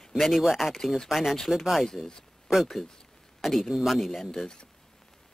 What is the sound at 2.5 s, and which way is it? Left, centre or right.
Speech, centre.